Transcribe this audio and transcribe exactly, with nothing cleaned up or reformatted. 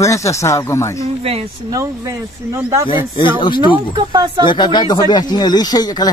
Vence essa água mais. Não vence, não vence, não dá venção. É, é, os tubos. Nunca passamos por E a cagada do Robertinho isso aqui. Ali, cheia, aquela.